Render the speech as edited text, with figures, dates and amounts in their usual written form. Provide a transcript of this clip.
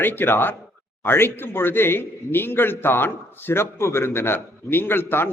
அழைக்கிறார். அழைக்கும் பொழுதே நீங்கள் தான் சிறப்பு விருந்தினர், நீங்கள் தான்.